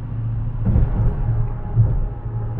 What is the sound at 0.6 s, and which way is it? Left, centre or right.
Vehicle, centre.